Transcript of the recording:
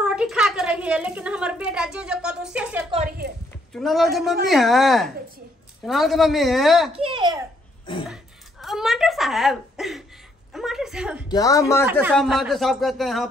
रोटी खा के रहिए, लेकिन हमर बेटा जे जे कहतो से से करिए। चुनालाल के मम्मी है, चुनालाल के मम्मी है के? मास्टर साहब, मास्टर साहब। क्या मास्टर साहब, मास्टर साहब कहते हैं? हाँ।